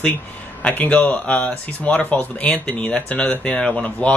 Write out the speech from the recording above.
I can go see some waterfalls with Anthony. That's another thing that I want to vlog.